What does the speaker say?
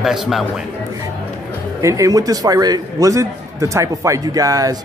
Best man win. And with this fight, Ray, was it the type of fight you guys